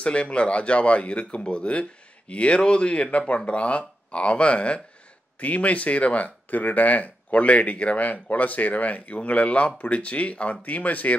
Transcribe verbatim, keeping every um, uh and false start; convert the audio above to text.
எருசலேம்ல ராஜாவா இருக்கும்போது ஏரோது என்ன பண்றான்? அவன் தீமை செய்கிறவன், திருடன், கொள்ளையடிக்கிறவன், கொலை செய்கிறவன், இவங்களெல்லாம் பிடிச்சி அவன் தீமை செய்கிற.